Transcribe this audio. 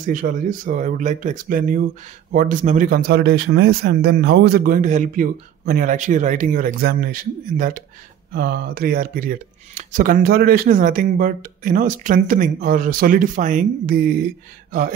Anesthesiologist, so I would like to explain you what this memory consolidation is and then how is it going to help you when you're actually writing your examination in that 3-hour period. So consolidation is nothing but, strengthening or solidifying the